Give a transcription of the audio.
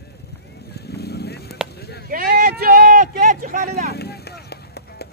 Catch, catch Khalida.